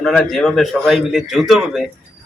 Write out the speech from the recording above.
আপনারা যেভাবে সবাই মিলে যৌথভাবে।